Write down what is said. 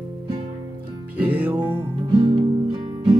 Pierrot.